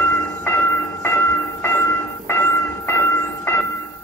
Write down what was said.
(no speech)